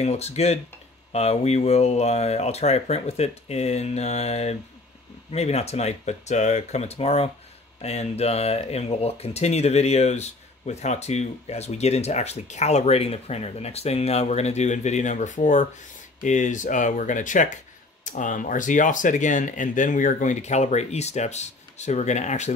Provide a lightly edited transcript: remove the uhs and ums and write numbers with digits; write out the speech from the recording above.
Looks good. We will. I'll try a print with it in maybe not tonight, but coming tomorrow, and we'll continue the videos with how to, as we get into actually calibrating the printer. The next thing we're going to do in video number 4 is we're going to check our Z offset again, and then we are going to calibrate E-steps. So we're going to actually